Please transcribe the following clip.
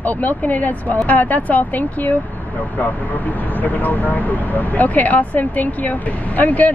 Oat milk in it as well. That's all, thank you. No problem. It'll be 709. Okay, awesome, thank you. I'm good.